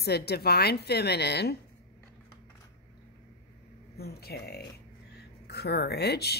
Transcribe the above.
The Divine Feminine. Okay. Courage.